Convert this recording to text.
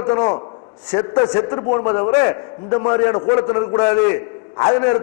செத்துட்டு போகணுமே தவிர இந்த மாதிரியான கோலத்தனம் இருக்கக்கூடாது. அதே நேரத்தில்.